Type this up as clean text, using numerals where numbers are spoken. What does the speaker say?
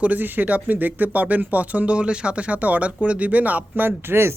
করেছি সেটা আপনি দেখতে পারবেন। পছন্দ হলে সাথে সাথে অর্ডার করে দিবেন আপনার ড্রেস।